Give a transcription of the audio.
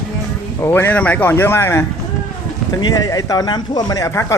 โอ้โหเนี่ยสมัยก่อนเยอะมากนะ ทีนี้ไอตอนน้ำท่วมมาเนี่ยพักก่อน